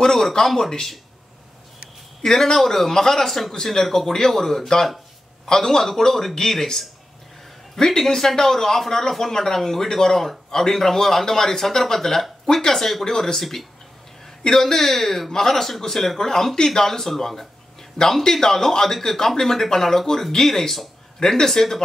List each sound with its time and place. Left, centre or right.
0.0 s speech: centre
2.2 s a man's voice: centre
4.8 s a sound: centre
5.5 s a man's voice: centre
16.3 s a man's voice: centre
18.2 s a man's voice: centre